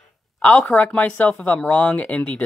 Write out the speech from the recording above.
I'll correct myself if I'm wrong in the